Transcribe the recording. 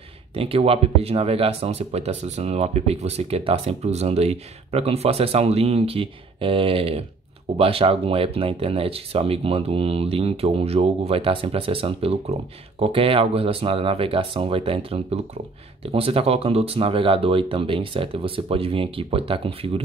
Tem aqui o app de navegação, você pode estar selecionando um app que você quer estar sempre usando aí, para quando for acessar um link, ou baixar algum app na internet, que seu amigo manda um link ou um jogo, vai estar sempre acessando pelo Chrome. Qualquer algo relacionado à navegação vai estar entrando pelo Chrome. Tem como você está colocando outros navegadores aí também, certo? Você pode vir aqui, pode estar configurando.